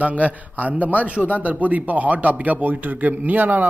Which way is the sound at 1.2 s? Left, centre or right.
Left.